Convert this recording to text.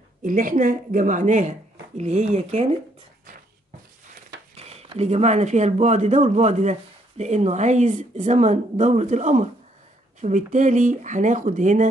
اللي إحنا جمعناها، اللي هي كانت اللي جمعنا فيها البعد ده والبعد ده، لأنه عايز زمن دورة القمر، فبالتالي هناخد هنا.